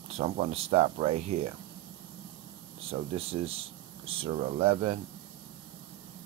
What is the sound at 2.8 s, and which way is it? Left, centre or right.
Speech, right.